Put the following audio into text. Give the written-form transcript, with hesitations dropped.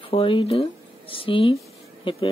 Typhoid, C.